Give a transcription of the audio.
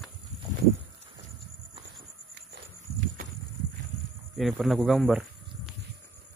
Ini pernah kugambar.